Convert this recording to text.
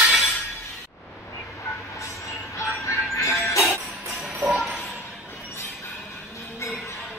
(no speech)